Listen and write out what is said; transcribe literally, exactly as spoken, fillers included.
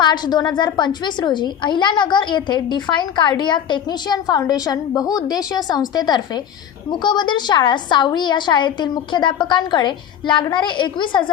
मार्च दोन हजार पंचवीस रोजी अहिल्यानगर येथे define cardiac technician foundation बहुउद्देशीय संस्थेतर्फे मुकबधीर शाळा सावळी या शाळेतील मुख्याध्यापकांकडे लागणारे एकवीस हजार.